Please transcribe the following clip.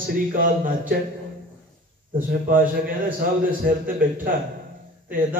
سری اکال ناچے۔ دسویں پاتشاہ کہندے سب دے سر تے بیٹھا تے۔